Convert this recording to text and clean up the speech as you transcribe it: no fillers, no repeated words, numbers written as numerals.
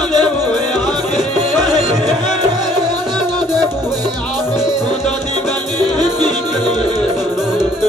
دے بوہے آ کے، دے بوہے آ کے۔ خدا دی گل کی کریے، سانوں لٹ۔